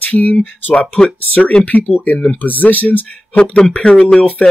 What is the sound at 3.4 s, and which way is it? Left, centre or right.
Speech, left.